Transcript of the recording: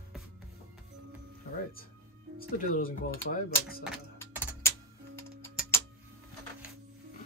All right. Still doesn't qualify, but.